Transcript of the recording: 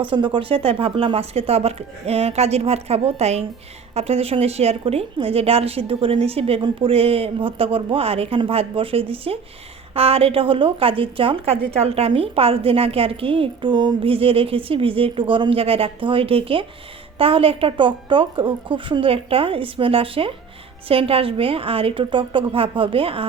পছন্দ করছে, তাই ভাবলাম আজকে তো আবার কাজির ভাত খাবো, তাই আপনাদের সঙ্গে শেয়ার করি। এই যে ডাল সিদ্ধ করে নিয়েছি, বেগুন পুড়ে ভর্তা করব, আর এখানে ভাত বসিয়ে দিচ্ছি। আর এটা হলো কাজির চাল। কাজির চালটা আমি 5 দিন আগে আর কি একটু ভিজে রেখেছি। ভিজে একটু গরম জায়গায় রাখতে হয় ঢেকে, তাহলে একটা টক টক খুব সুন্দর একটা স্মেল আসে, সেন্ট আসবে, আর একটু টক টক ভাব হবে।